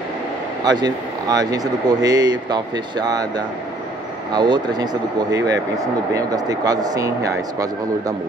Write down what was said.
A agência do correio que tava fechada. A outra agência do correio, pensando bem, eu gastei quase R$ 100, quase o valor da multa.